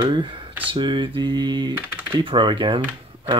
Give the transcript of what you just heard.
To the DPRO again.